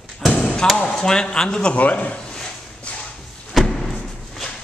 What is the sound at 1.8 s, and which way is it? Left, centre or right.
Speech, left.